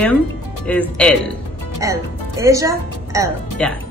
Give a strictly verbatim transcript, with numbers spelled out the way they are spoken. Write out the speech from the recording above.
Him is él. Él. Ella, él. Yeah.